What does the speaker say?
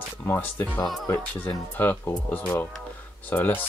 my sticker, which is in purple as well. So let's